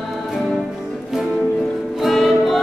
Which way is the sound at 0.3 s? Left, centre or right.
Centre.